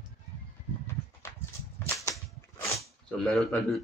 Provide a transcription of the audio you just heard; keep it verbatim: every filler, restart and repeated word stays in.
So, meron pa dito.